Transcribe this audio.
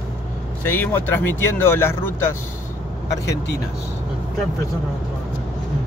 Seguimos transmitiendo las rutas argentinas. Ya empezaron a trabajar.